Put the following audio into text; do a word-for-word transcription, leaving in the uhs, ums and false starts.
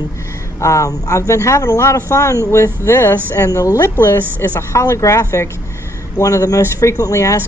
Um, I've been having a lot of fun with this, and the lipless is a holographic, one of the most frequently asked